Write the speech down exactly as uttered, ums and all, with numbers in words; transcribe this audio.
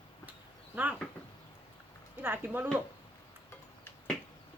น้อง อีหลากินบ่ลูก